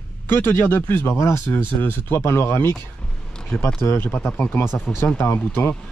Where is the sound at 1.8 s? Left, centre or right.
Left.